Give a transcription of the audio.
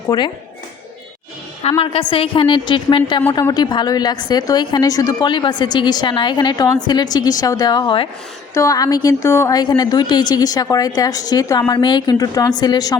করে। আমার কাছে এখানে ট্রিটমেন্টটা মোটামুটি ভালোই লাগছে। তো এখানে শুধু পলিপাসের চিকিৎসা না, এখানে টনসিলের চিকিৎসাও দেওয়া হয়। তো আমি কিন্তু এখানে দুইটাই চিকিৎসা করাইতে আসছি। তো আমার মেয়ে কিন্তু টনসিলের।